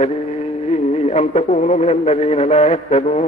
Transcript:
أم تكونوا من الذين لا يهتدون.